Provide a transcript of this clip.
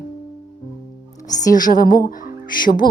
Всі живемо, що було.